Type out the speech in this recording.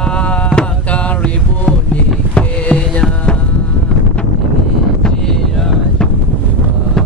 Karibuni Kenya, ni nchi ya jua.